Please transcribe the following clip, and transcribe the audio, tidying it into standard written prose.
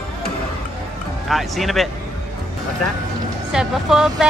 All right, see you in a bit. What's that? So before bed.